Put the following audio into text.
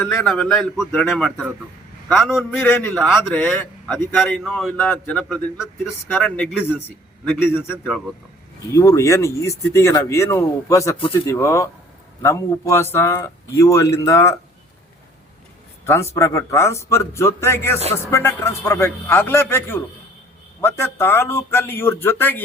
ನಾವೆಲ್ಲ ಇಲ್ಲಿ ಕೂತ್ ಧರಣಿ ಮಾಡ್ತಾ ಇರೋದು. ಕಾನೂನು ಮೀರೇನಿಲ್ಲ. ಆದ್ರೆ ಅಧಿಕಾರಿನೋ ಇಲ್ಲ ಜನಪ್ರತಿನಿಧಿಗಳ ತಿರಸ್ಕಾರ, ನೆಗ್ಲಿಜೆನ್ಸಿ ಅಂತ ಹೇಳ್ಬೋದು. ಇವರು ಏನು ಈ ಸ್ಥಿತಿಗೆ ನಾವೇನು ಉಪವಾಸ ಕೂತಿದ್ದೀವೋ, ನಮ್ಮ ಉಪವಾಸ ಇವು ಅಲ್ಲಿಂದ ಟ್ರಾನ್ಸ್ಫರ್ ಆಗೋ, ಟ್ರಾನ್ಸ್ಫರ್ ಜೊತೆಗೆ ಸಸ್ಪೆಂಡ್ ಆಗಿ ಟ್ರಾನ್ಸ್ಫರ್ ಬೇಕು, ಆಗ್ಲೇಬೇಕು ಇವರು. ಮತ್ತೆ ತಾಲೂಕಲ್ಲಿ ಇವ್ರ ಜೊತೆಗೆ.